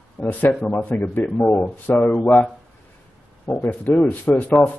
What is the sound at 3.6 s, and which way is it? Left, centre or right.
Speech, left.